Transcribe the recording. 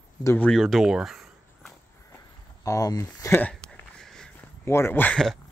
The rear door. What?